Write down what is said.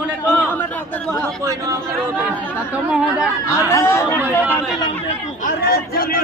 કોઈ નો આવે. તો હું.